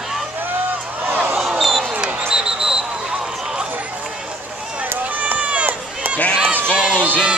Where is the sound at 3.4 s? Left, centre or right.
Centre.